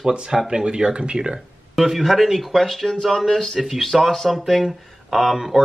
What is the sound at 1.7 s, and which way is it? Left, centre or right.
Speech, centre.